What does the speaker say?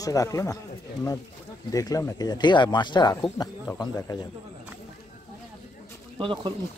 রাখলো না, না দেখলাম না কে জানে। ঠিক আছে, মাছটা রাখুক না, তখন দেখা যাবে।